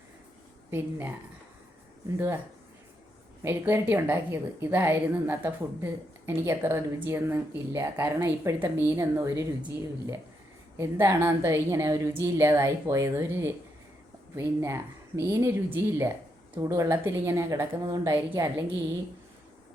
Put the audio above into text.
പിന്നെ എന്തുവാ മെഴുക്കുപുരട്ടി ഉണ്ടാക്കിയത്. ഇതായിരുന്നു ഇന്നത്തെ ഫുഡ്. എനിക്കത്ര രുചിയൊന്നും ഇല്ല. കാരണം ഇപ്പോഴത്തെ മീനൊന്നും ഒരു രുചിയും ഇല്ല. എന്താണോ എന്തോ ഇങ്ങനെ രുചിയില്ലാതായി പോയത്. ഒരു പിന്നെ മീൻ രുചിയില്ല. ചൂടുവെള്ളത്തിലിങ്ങനെ കിടക്കുന്നത് കൊണ്ടായിരിക്കാം. അല്ലെങ്കിൽ ഈ.